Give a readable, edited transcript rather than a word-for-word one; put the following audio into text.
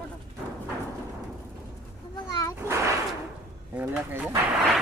ହେଇଗଲା।